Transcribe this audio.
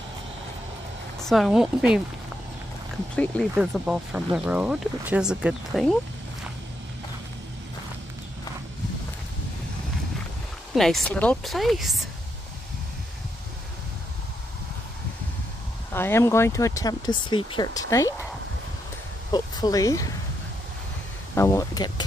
So I won't be completely visible from the road, which is a good thing. Nice little place. I am going to attempt to sleep here tonight. Hopefully I won't get